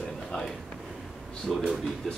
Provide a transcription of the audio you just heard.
And I. So there will be just.